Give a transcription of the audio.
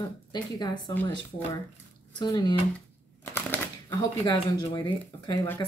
Thank you guys so much for tuning in. I hope you guys enjoyed it. Okay, like I